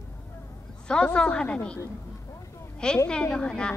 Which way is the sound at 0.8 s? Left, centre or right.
Centre.